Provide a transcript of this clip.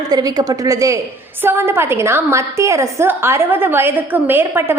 தெரிவிக்கப்பட்டுள்ளது. சோ வந்து பாத்தீங்கன்னா மத்திய அரசு 60 வயதுக்கு மேற்பட்டவர்கள்.